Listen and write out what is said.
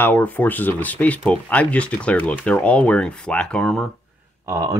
Our forces of the Space Pope, I've just declared, look, they're all wearing flak armor.